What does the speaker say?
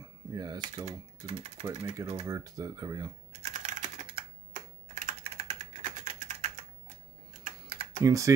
Yeah, I still didn't quite make it over to the, there we go. You can see